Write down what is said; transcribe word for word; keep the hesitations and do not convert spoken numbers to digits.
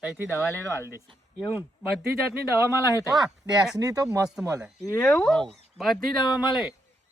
ત્યાંથી દવા લઈ લો, હાલ દેશે. એવું? બધી જાતની દવા મળે છે. હા, ડેસની તો મસ્ત મળે. એવું? બધી દવા મળે.